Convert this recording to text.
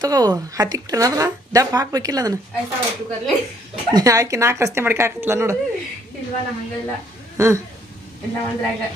ತಗೋ, ಹತ್ತಿಕ್ ಬಿಟ್ರೆ ಅದನ್ನ ಡಬ್ ಹಾಕ್ಬೇಕಿಲ್ಲ ಅದನ್ನ. ಹಾಕಿ ನಾಲ್ಕು ರಸ್ತೆ ಮಾಡ್ಕೆ ಹಾಕತ್ಲ ನೋಡು. ಇಲ್ವಾ, ನಾ ಹಂಗಲ್ಲ. ಹಾಂ. ಇಲ್ಲ, ಒಂದ್ರಾಗ.